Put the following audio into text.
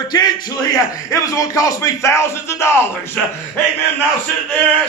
Potentially, it was going to cost me thousands of dollars. Amen. And I was sitting there.